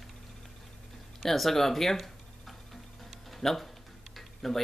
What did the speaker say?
Now let's look up here. Nope. Nobody.